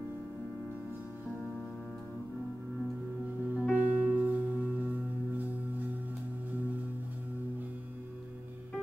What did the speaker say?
(no speech)